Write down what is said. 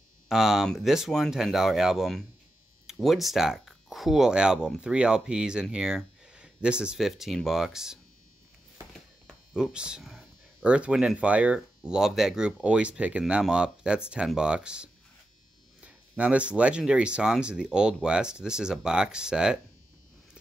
This one, $10 album. Woodstock, cool album. 3 LPs in here. This is 15 bucks. Oops. Earth, Wind, and Fire, love that group. Always picking them up. That's 10 bucks. Now this Legendary Songs of the Old West. This is a box set.